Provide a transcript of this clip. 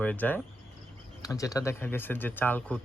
হয়ে যায়, যেটা দেখা গেছে যে চাল।